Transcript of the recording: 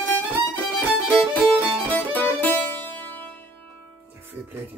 Fair play to you.